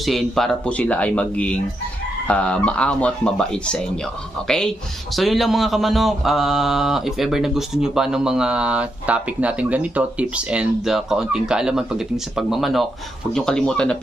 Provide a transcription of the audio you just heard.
Para po sila ay maging maamo at mabait sa inyo. Okay? So yun lang, mga kamanok. If ever na gusto nyo pa ng mga topic natin ganito, tips and kaunting kaalaman pagdating sa pagmamanok, huwag nyo kalimutan na